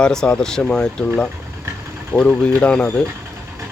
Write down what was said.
സാദൃശ്യമായിട്ടുള്ള ഒരു വീടാണത്.